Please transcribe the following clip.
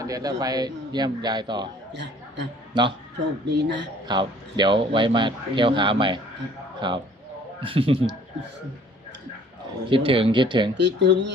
เดี๋ยวจะไปเยี่ยมยายต่อ จ้ะจ้ะ เนาะ โชคดีนะ ครับ เดี๋ยวไว้มาเที่ยวหาใหม่ ครับ คิดถึงคิดถึง คิดถึง